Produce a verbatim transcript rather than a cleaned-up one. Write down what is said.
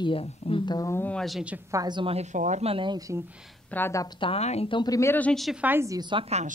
Uhum. Então, a gente faz uma reforma, né, enfim, para adaptar. Então, primeiro a gente faz isso, a caixa.